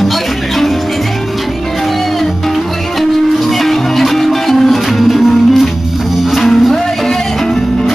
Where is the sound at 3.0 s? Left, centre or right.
Centre.